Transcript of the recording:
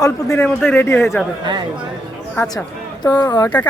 অল্প দিনের মধ্যে রেডি হয়ে যাবে। হ্যাঁ। আচ্ছা, তো কাকা।